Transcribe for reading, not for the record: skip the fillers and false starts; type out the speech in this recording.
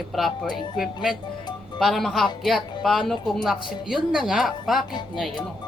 Proper equipment para makaakyat. Paano kung yun na nga, bakit nga yun?